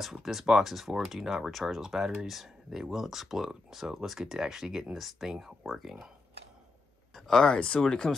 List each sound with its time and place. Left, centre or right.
0.0 s speech: centre
7.2 s speech: centre